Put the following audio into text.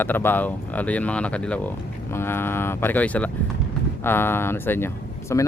Trabaho, lalo yung mga nakadilaw, oh. Mga pare ko, isa ano sa inyo. So may